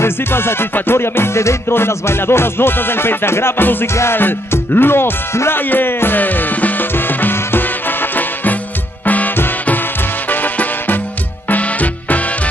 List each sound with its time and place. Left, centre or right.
0.0 s music: left
4.2 s music: left
5.6 s music: left
10.3 s music: left